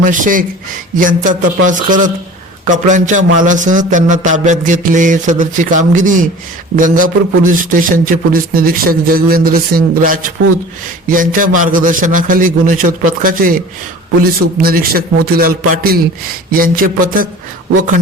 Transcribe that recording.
शेख यांचा तपास करत कपड्यांच्या मालासह त्यांना ताब्यात घेतले. सदरची कामगिरी गंगापूर पोलीस स्टेशनचे पोलीस निरीक्षक जगवेंद्र सिंग राजपूत यांच्या मार्गदर्शनाखाली गुन्हेशोध पथकाचे पोलीस उपनिरीक्षक मोतीलाल पाटील यांचे पथक व.